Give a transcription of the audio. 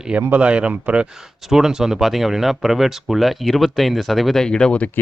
80,000 students வந்து பார்த்திங்க அப்படின்னா ப்ரைவேட் ஸ்கூலில் 25% இடஒதுக்கீடு.